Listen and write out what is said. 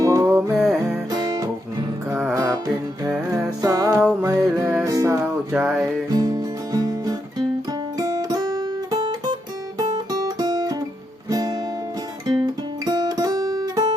พ่อแม่ อกข้าเป็นแผลสาวไม่แลเศร้าใจ